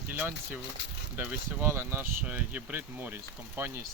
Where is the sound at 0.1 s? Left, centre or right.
Right.